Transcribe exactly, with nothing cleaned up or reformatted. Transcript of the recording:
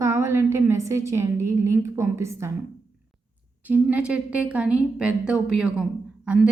కావాలంటే మెసేజ్ చేయండి, లింక్ పంపిస్తాను. చిన్న చెట్టే కానీ పెద్ద ఉపయోగం. అందరి.